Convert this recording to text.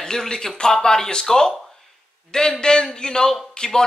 Literally can pop out of your skull, then you know, keep on.